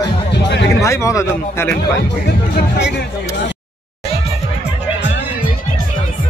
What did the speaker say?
लेकिन भाई बहुत एकदम टैलेंट भाई।